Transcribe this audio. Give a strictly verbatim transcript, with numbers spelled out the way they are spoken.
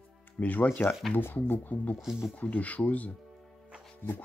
Mais je vois qu'il y a beaucoup, beaucoup, beaucoup, beaucoup de choses. Beaucoup.